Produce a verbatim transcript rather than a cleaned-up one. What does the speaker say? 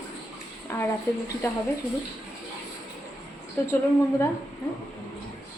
আর রাতের রুটিটা হবে শুধু। তো চলুন বন্ধুরা, হ্যাঁ।